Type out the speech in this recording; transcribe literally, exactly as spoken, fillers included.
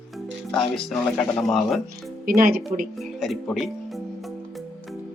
ആവശ്യത്തിനുള്ള കടലമാവ്, പിന്നെ അരിപ്പൊടി. അരിപ്പൊടി.